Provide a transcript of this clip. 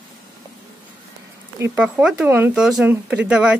И по ходу он должен придавать.